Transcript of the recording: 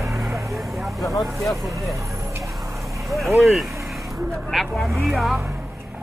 You are not careful here. Oi. Nakwambia.